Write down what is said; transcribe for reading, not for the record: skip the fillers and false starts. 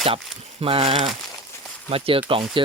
จับ มาเจอกล่องเจอ